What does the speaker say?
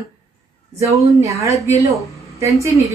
जवळून न्याहाळत गेलो. त्यांचे.